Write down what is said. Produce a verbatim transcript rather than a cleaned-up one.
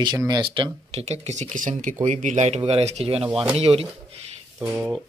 में इस टाइम, ठीक है। किसी किस्म की कोई भी लाइट वगैरह इसकी जो है ना वो ऑन नहीं हो रही। तो।